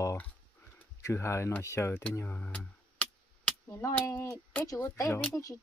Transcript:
Chữ hai nó sợ thế nhờ. Nói cái chú té cái chú.